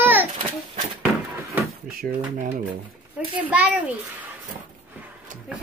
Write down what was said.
Where's your manual? Where's your battery?